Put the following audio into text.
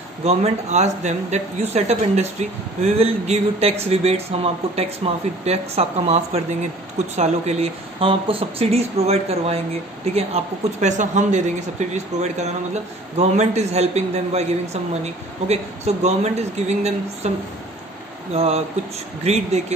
Government ask them that you set up industry, we will give you tax rebates, हम आपको tax माफ़ी, tax आपका माफ़ कर देंगे कुछ सालों के लिए, हम आपको सब्सिडीज़ प्रोवाइड करवाएंगे, ठीक है, आपको कुछ पैसा हम दे देंगे। सब्सिडीज़ प्रोवाइड कराना मतलब government is helping them by giving some money. Okay, so government is giving them some कुछ ग्रीड देके।